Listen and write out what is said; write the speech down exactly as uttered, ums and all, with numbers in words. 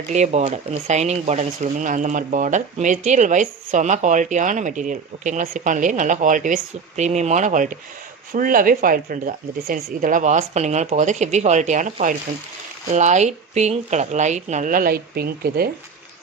ரெட்லேயே border, இந்த signing பார்டர்னு சொல்லுவாங்க, அந்த மாதிரி border. Material wise செம குவாலிட்டியான மெட்டீரியல், ஓகேங்களா? சிஃபான்லேயே நல்லா குவாலிட்டி வைஸ் ப்ரீமியமான குவாலிட்டி. ஃபுல்லாகவே ஃபாயில் பிரிண்ட் தான் இந்த டிசைன்ஸ். இதெல்லாம் வாஷ் பண்ணிங்கனாலும் போகாது. ஹெவி குவாலிட்டியான foil print. Light pink colour, light நல்லா லைட் பிங்க் இது.